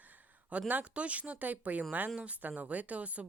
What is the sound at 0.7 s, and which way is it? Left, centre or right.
Speech, right.